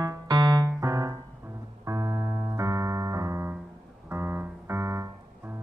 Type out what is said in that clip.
(no speech)